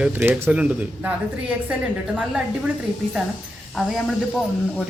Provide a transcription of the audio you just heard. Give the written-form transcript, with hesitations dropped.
3XL ഉണ്ട് ഇത്. അത് 3XL ഉണ്ട് കേട്ടോ. നല്ല അടിപൊളി 3 പീസാണ്. അവ നമ്മളിതിപ്പോൾ ഒരു